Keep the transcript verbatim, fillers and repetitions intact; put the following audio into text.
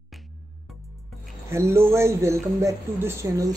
Hello guys, welcome back to this channel.